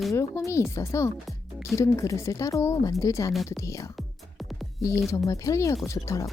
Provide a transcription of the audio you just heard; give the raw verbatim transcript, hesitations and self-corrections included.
홈이 있어서 기름 그릇을 따로 만들지 않아도 돼요. 이게 정말 편리하고 좋더라고요.